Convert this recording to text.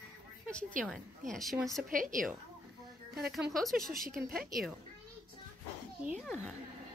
What's she doing? Yeah, she wants to pet you. Gotta come closer so she can pet you. Yeah.